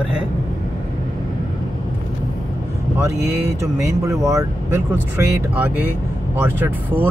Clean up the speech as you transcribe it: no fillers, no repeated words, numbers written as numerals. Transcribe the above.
है। और ये जो मेन बुलेवार्ड बिल्कुल स्ट्रेट आगे ऑर्चर्ड 4